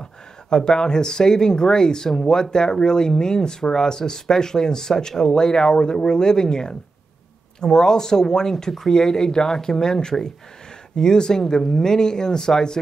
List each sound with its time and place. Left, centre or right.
0.7 s speech: left